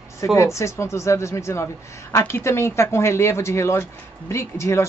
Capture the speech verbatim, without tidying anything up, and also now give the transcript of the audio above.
Segredo seis ponto zero dois mil e dezenove. Aqui também tá com relevo de relógio, de relógio.